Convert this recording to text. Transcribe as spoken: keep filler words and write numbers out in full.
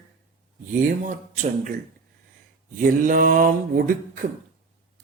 ஏமாற்றங்கள் எல்லாம் ஒடுக்கம்.